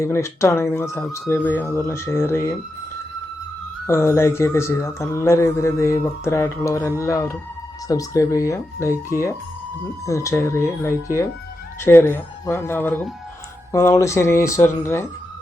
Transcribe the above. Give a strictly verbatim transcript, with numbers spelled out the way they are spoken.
ദൈവനെ ഇഷ്ടമാണെങ്കിൽ നിങ്ങൾ സബ്സ്ക്രൈബ് ചെയ്യുക, അതുപോലെ ഷെയർ ചെയ്യും, ലൈക്ക് ചെയ്യുകയൊക്കെ ചെയ്യുക. നല്ല രീതിയിൽ ദൈവഭക്തരായിട്ടുള്ളവരെല്ലാവരും സബ്സ്ക്രൈബ് ചെയ്യുക, ലൈക്ക് ചെയ്യുക, ഷെയർ ചെയ്യുക, ലൈക്ക് ചെയ്യുക, ഷെയർ ചെയ്യുക. അപ്പോൾ എല്ലാവർക്കും, അപ്പോൾ നമ്മൾ ശനീശ്വരനെ.